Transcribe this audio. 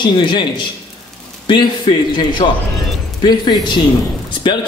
Gente. Perfeito, gente, ó. Perfeitinho. Espero que